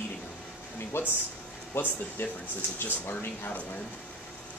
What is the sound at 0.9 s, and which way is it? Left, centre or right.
Speech, left.